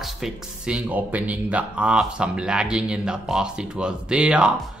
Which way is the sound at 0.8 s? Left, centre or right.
Right.